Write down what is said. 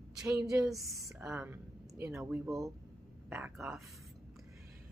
Changes, you know, we will back off.